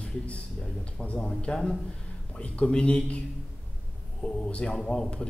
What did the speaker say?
Netflix il y a 3 ans à Cannes. Bon, ils communiquent aux ayants droit, aux producteurs.